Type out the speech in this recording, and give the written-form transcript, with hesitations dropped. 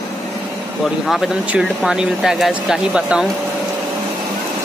और यहाँ पे एकदम चिल्ड पानी मिलता है गाइस, क्या ही बताऊँ।